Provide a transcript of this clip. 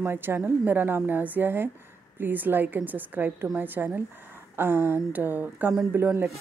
My channel. मेरा नाम नाजिया है। Please like and subscribe to my channel and comment below and let.